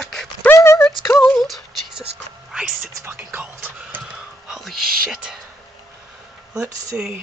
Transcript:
It's cold! Jesus Christ, it's fucking cold. Holy shit. Let's see.